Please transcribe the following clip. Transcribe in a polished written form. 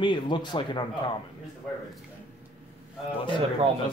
Me, it looks like an uncommon. Here's the Were-Raven thing. Yeah, the problem.